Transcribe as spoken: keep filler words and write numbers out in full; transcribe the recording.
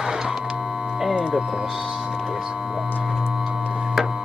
And of course, guess what?